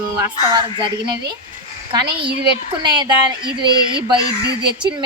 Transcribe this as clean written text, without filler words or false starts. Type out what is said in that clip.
వాస్తవాలు జరిగినవి. కానీ ఇది పెట్టుకునే ఇది తెచ్చిన.